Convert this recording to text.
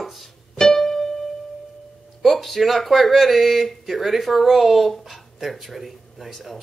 Oops, you're not quite ready. Get ready for a roll. There, it's ready. Nice L.